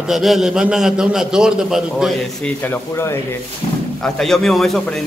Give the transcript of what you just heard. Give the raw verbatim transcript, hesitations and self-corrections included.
Hasta vea, le mandan hasta una torta para usted. Oye, sí, te lo juro de que hasta yo mismo me he sorprendido.